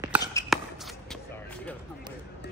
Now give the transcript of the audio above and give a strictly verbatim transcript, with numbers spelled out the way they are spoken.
Sorry, you gotta come later.